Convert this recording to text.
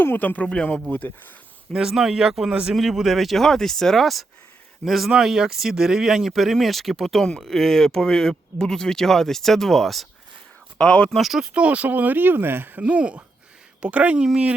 Там проблема бути. Не знаю, як вона з землі буде витягатись, це раз. Не знаю, як ці дерев'яні перемички потім будуть витягатись, це два. А от насчет того, що воно рівне, ну, по крайній мірі.